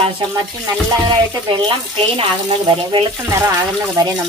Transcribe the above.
ആവശ്യം മറ്റ് നല്ലതായിട്ട് വെള്ളം ക്ലീൻ ആകുന്നത് വരെ, വെളുത്ത നിറം ആകുന്നത് വരെ.